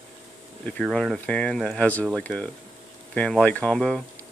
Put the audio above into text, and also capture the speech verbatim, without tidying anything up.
If you're running a fan that has a, like a fan light combo.